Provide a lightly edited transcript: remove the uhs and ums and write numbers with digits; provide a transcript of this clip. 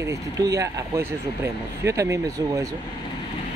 Destituya a jueces supremos. Yo también me subo a eso.